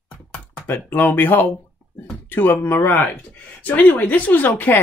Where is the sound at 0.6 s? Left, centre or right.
Left.